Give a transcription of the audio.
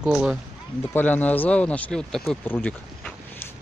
Школы до поляны Азава нашли вот такой прудик.